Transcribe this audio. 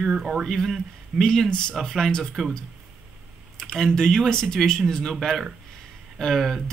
Or even millions of lines of code. And the US situation is no better.